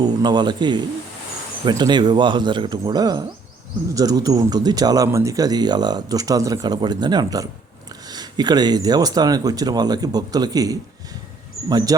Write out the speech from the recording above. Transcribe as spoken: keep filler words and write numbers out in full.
ఉన్న వాళ్ళకి వెంటనే వివాహం జరగటం కూడా జరుగుతూ ఉంటుంది. చాలామందికి అది అలా దృష్టాంతరం కనపడిందని అంటారు. ఇక్కడ ఈ దేవస్థానానికి వచ్చిన వాళ్ళకి, భక్తులకి మధ్య.